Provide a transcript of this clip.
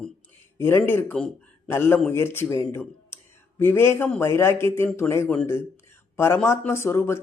இரண்டிற்கும் நல்ல முயற்சி வேண்டும். விவேகம் வைராக்கியத்தின் துணை கொண்டு பரமாத்ம சொரூப.